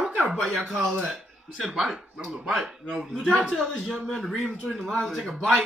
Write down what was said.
What kind of bite y'all call that? You said bite. That was a bite. Would y'all tell this young man to read between the lines and take a bite?